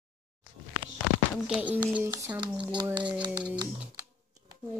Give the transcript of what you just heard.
I'm getting you some wood.